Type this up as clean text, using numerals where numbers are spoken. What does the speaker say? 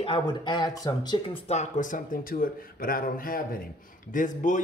I would add some chicken stock or something to it, but I don't have any. This bouillon.